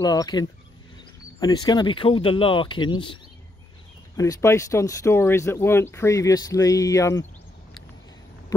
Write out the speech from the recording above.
Larkin, and it's going to be called The Larkins, and it's based on stories that weren't previously.